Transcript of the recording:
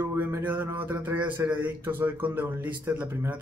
Bienvenidos de nuevo a otra entrega de Seriadictos, hoy con The Unlisted, la primera.